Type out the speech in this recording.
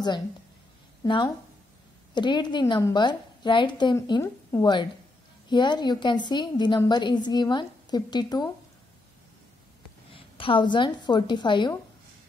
Now read the number, write them in word. Here you can see the number is given 52,045.